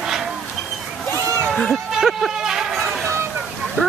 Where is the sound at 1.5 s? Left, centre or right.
Centre.